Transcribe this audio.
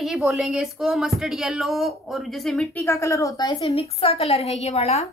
ही बोलेंगे इसको, mustard yellow, और जैसे मिट्टी का कलर होता है ऐसे मिक्सा कलर है ये वाला।